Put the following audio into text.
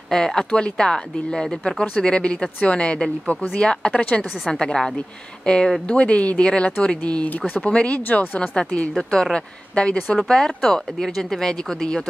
Attualità del percorso di riabilitazione dell'ipoacusia a 360 gradi. Due dei relatori di questo pomeriggio sono stati il dottor Davide Soloperto, dirigente medico di